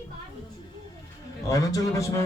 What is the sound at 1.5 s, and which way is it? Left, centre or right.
Speech, centre.